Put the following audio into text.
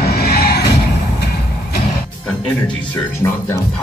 An energy surge knocked out.